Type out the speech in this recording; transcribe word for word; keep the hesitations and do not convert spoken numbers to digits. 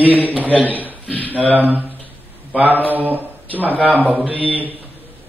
Ukuyanika um, pano timakamba kuti.